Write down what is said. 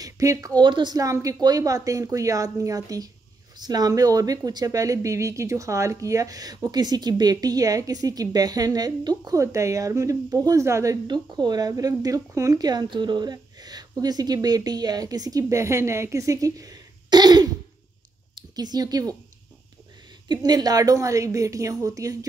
फिर और तो इस्लाम की कोई बातें इनको याद नहीं आती। इस्लाम में और भी कुछ है, पहले बीवी की जो हाल किया वो किसी की बेटी है, किसी की बहन है। दुख होता है यार, मुझे बहुत ज़्यादा दुख हो रहा है, मेरा दिल खून के आंसू रो रहा है। वो किसी की बेटी है, किसी की बहन है, किसी की वो कितने लाडों वाली बेटियां होती हैं।